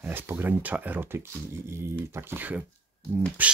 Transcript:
Z pogranicza erotyki i takich.